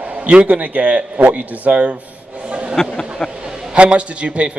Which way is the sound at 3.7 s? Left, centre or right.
Right.